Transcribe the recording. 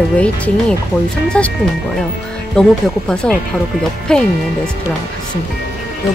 Waiting이 거의 3, 40분인 거예요. 너무 배고파서 바로 그 옆에 있는 레스토랑을 갔습니다.